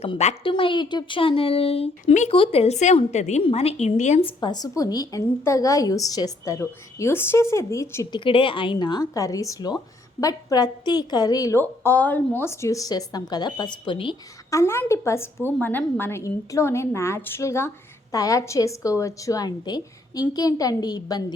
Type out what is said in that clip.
Welcome back to my YouTube channel. మీకు తెలిసే ఉంటుంది మన ఇండియన్స్ పసుపుని ఎంతగా యూస్ చేస్తారు. యూస్ చేసేది చిటికెడే అయినా కర్రీస్లో, బట్ ప్రతి కర్రీలో ఆల్మోస్ట్ యూస్ చేస్తాం కదా పసుపుని. అలాంటి పసుపు మనం మన ఇంట్లోనే న్యాచురల్గా తయారు చేసుకోవచ్చు అంటే ఇంకేంటండి ఇబ్బంది.